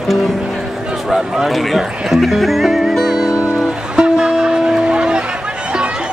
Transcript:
Just riding my pony here.